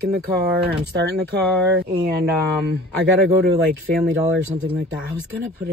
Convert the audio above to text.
In the car, I'm starting the car, and I gotta go to like Family Dollar or something like that. I was gonna put